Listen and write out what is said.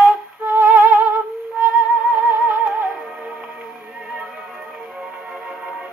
So merrily.